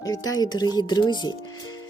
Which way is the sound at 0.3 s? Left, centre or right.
Centre.